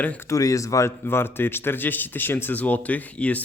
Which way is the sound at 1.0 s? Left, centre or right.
Left.